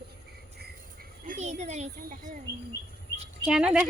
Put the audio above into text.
Aunty, এই তো দাঁড়িয়ে আছে, দেখা যাবে না। কেন দেখ।